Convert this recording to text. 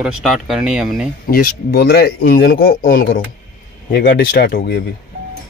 और स्टार्ट करनी है हमने। ये बोल रहा है इंजन को ऑन करो, ये गाड़ी स्टार्ट होगी अभी।